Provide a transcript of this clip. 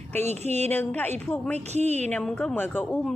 กับอีกทีนึงถ้าไอ้พวกไม่ขี้เนี่ยมันก็เหมือนกับอุ้ม